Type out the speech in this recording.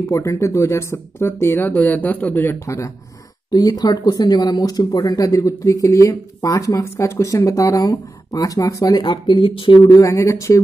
Important है, 2017, 13, 2010 और 2018। तो ये थर्ड क्वेश्चन जो हमारा मोस्ट इंपॉर्टेंट है दीर्घोत्तरीय के लिए 5 मार्क्स का आज क्वेश्चन बता रहा हूँ। 5 मार्क्स वाले आपके लिए 6 वीडियो आएंगे। अगर 6